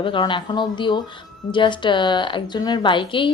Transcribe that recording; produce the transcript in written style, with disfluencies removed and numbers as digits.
কারণ এখনও অবধি ও জাস্ট একজনের বাইকেই।